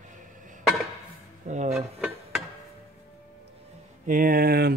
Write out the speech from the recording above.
And